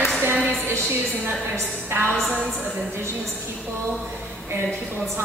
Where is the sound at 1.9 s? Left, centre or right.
Right.